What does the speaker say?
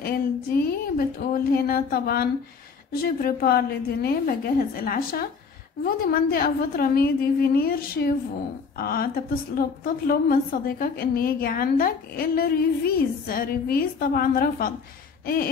Elle dit بتقول هنا طبعا je prépare le dîner، بجهز العشاء. Vous demandez à votre ami de venir chez vous. انت بتطلب من صديقك ان يجي عندك. Il refuse، refuse طبعا رفض. Et.